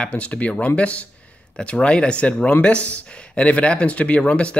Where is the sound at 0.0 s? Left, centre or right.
Left.